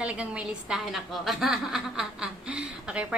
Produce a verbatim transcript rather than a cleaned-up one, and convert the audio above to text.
Talagang may listahan ako. Okay,